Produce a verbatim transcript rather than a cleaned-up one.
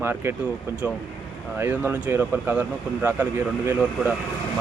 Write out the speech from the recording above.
Market కొంచెం ఐదు వందల నుంచి వెయ్యి రూపాయలు కదలను, కొన్ని రకాలకి రెండు వేల వరకు కూడా.